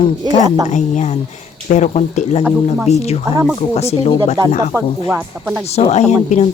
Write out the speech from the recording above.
Kan, ayan. Pero konti lang yung na-videohan ko kasi lobat na ako. So ayan, pinunta.